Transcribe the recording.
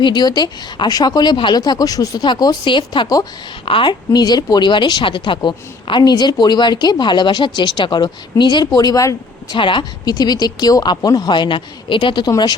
ভিডিওতে। আর সকলে ভালো থাকো, সুস্থ থাকো, সেফ থাকো, আর নিজের পরিবারের সাথে থাকো, আর নিজের পরিবারকে ভালোবাসার চেষ্টা করো। নিজের পরিবার ছাড়া পৃথিবীতে কেউ আপন হয় না, এটা তো তোমরা।